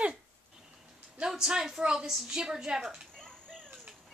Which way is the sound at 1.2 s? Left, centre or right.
Centre.